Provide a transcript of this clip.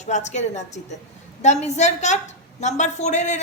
আজকের এনার্জিতে। The measure card number 4-এর।